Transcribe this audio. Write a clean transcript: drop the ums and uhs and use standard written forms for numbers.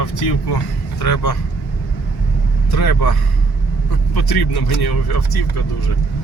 Автівку треба. Потрібна мені автівка дуже.